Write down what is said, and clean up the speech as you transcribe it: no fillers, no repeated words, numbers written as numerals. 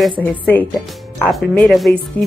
Essa receita, a primeira vez que